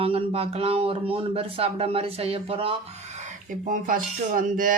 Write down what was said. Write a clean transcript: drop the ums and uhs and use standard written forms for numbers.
வாங்கன்னு பார்க்கலாம். ஒரு 3 பேர் சாப்பிட மாதிரி செய்ய போகிறோம். இப்போ ஃபஸ்ட்டு வந்து